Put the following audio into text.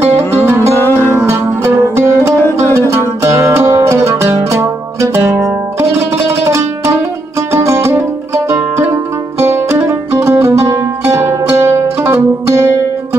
(no speech)